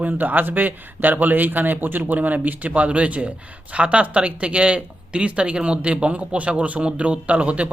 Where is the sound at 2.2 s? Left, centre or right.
Right.